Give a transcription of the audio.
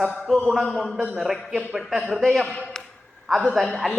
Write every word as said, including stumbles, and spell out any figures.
സത്വഗുണം കൊണ്ട് നിറയ്ക്കപ്പെട്ട ഹൃദയം അത് തന്നെ.